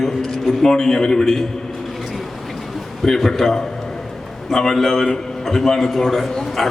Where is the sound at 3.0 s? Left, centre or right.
Centre.